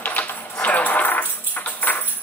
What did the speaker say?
So.